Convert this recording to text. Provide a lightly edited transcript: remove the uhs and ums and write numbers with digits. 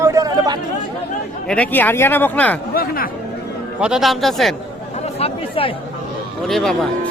এটা কি আরিয়ানা বকনা? কত দাম চাচ্ছেন? 26 চাই। ওরে বাবা।